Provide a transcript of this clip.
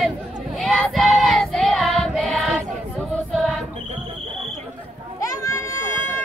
Iyasebenza ihambe yakhe ubuso bami.